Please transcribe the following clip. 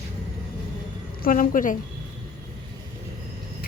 প্রণাম করে।